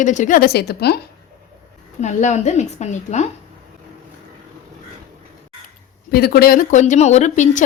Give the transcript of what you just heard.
வச்சுருக்கு, அதை சேர்த்துப்போம். நல்லா வந்து மிக்ஸ் பண்ணிக்கலாம். இப்போ இது கூட வந்து கொஞ்சமாக ஒரு பிஞ்ச்.